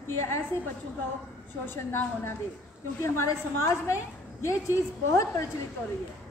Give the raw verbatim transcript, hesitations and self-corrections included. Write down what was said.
कि ऐसे बच्चों का शोषण ना होना दे, क्योंकि हमारे समाज में ये चीज़ बहुत प्रचलित हो रही है।